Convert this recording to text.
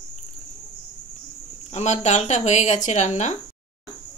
আমার ডালটা হয়ে গেছে রান্না।